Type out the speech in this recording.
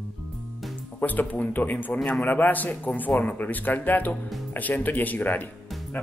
A questo punto inforniamo la base con forno preriscaldato a 110 gradi. La